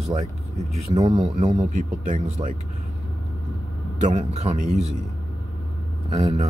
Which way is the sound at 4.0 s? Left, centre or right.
Right.